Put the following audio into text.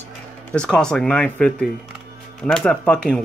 This costs like $9.50. And that's at fucking